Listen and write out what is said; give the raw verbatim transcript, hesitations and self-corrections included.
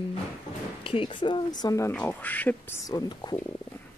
Kekse, sondern auch Chips und Co.